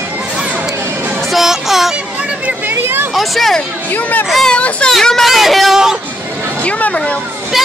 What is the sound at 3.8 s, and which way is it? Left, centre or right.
Speech, left.